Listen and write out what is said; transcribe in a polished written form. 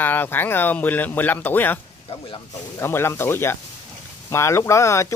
Khoảng 10, 15 tuổi hả? Cỡ 15 tuổi. Cỡ 15 tuổi, dạ. Mà lúc đó chú.